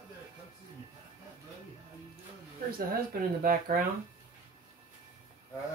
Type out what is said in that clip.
There's the husband in the background.